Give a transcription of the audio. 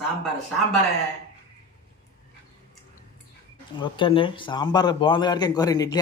Sambar సాంబారే. Okay అండి, సాంబార్ బాగుంది కాబట్టి ఇంకో 2 ఇడ్లీ.